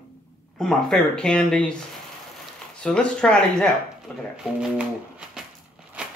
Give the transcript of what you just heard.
One of my favorite candies. So let's try these out. Look at that. Ooh.